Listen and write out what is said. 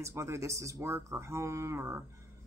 Whether this is work or home or